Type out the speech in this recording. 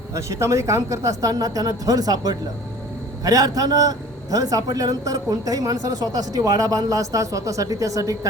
शेतामध्ये काम करत असताना त्यांना धन सापडलं. खऱ्या अर्थानं धन सापडल्यानंतर कोणत्याही माणसानं स्वतःसाठी वाडा बांधला असता, स्वतःसाठी त्यासाठी.